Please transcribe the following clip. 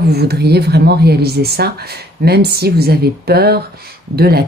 Vous voudriez vraiment réaliser ça, même si vous avez peur de la